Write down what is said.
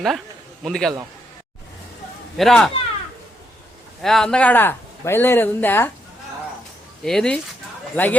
ముందుకెళ్దాం. ఏరా ఏ అందగాడా, బయలుదేరేది ఉందా? ఏది లగేజ్?